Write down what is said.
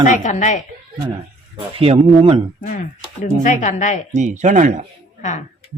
ใส่กันได้ นั่นน่ะเพียหมูมัน ดึงใส่กันได้ นี่เท่านั้นล่ะ ค่ะ